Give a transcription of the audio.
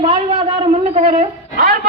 வாழ்வாதாரம் முன்னுக்கு வரும்.